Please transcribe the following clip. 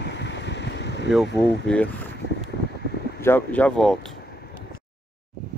Eu vou ver. Já, já volto.